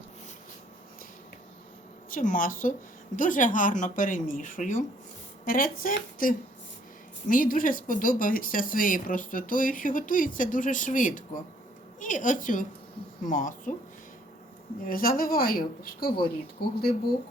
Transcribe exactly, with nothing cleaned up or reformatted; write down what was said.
Цю масу дуже гарно перемішую. Рецепт мені дуже сподобався своєю простотою, що готується дуже швидко. І оцю масу заливаю в сковорідку глибоку.